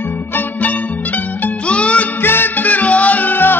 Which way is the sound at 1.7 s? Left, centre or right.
Left.